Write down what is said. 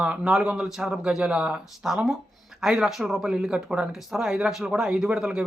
400 చదరపు గజాల స్థలము, 5 లక్షల రూపాయలు ఇల్లు కట్టుకోవడానికి ఇస్తారు. 5 లక్షలు కూడా 5 విడతలుగా.